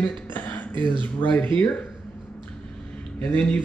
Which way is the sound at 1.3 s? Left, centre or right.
Left.